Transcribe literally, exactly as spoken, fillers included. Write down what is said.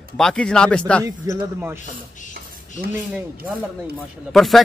बाकी जनाब इसका बारीक जलद माशाल्लाह, दुनी नहीं, झालर नहीं, माशाल्लाह। परफेक्ट।